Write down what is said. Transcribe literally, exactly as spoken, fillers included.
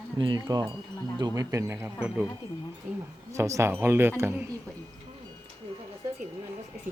นี่ก็ดูไม่เป็นนะครับ ก็ดู สาวๆเขาเลือกกัน อันนี้ดูดีกว่าอีก หนูใส่กับเสื้อสีน้ำเงินก็สี